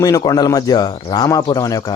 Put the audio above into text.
కొండల మధ్య రామాపురం అనే ఒక